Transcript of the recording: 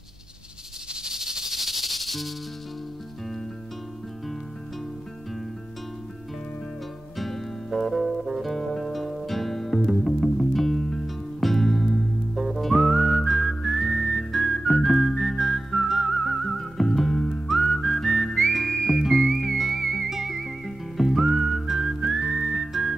(no speech)